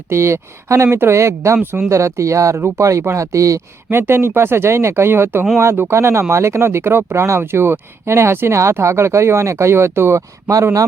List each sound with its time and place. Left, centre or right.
0.1 s speech: right
3.9 s speech: right
6.6 s speech: right